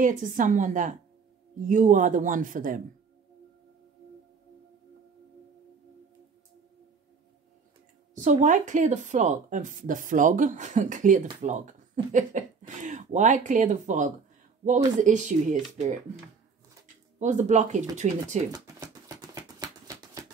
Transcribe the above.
To someone that you are the one for them. So why clear the fog? Clear the fog. Why clear the fog? What was the issue here, Spirit? What was the blockage between the two?